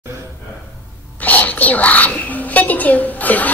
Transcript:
51. 52.